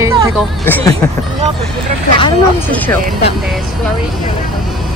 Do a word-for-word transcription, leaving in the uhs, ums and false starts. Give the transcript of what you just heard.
Pickle. I don't know if this is true, but.